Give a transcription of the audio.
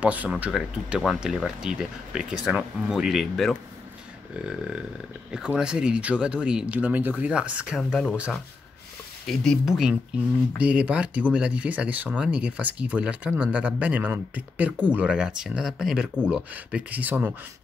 Possono giocare tutte quante le partite perché sennò morirebbero. E con una serie di giocatori di una mediocrità scandalosa e dei buchi in dei reparti come la difesa, che sono anni che fa schifo, e l'altro anno è andata bene, ma non per culo, ragazzi, è andata bene per culo, perché si sono